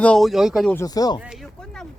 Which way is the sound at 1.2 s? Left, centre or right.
Centre.